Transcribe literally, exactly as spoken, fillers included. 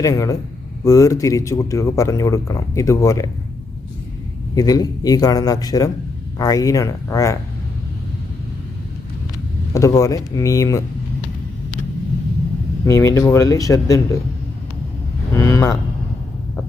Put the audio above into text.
അക്ഷരങ്ങൾ വേർതിരിച്ച് കുട്ടികൾക്ക് പറഞ്ഞു കൊടുക്കണം. ഇതുപോലെ ഇതിൽ ഈ കാണുന്ന അക്ഷരം ഐനാണ്, അ. അതുപോലെ മീമ്, മീമിന്റെ മുകളിൽ ഷദ്ദുണ്ട്, മ.